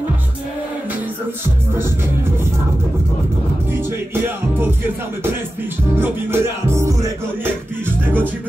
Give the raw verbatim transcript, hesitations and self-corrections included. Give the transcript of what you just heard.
D J i ja potwierdzamy prestiż. Robimy rap, z którego nie kpisz. Tego ci.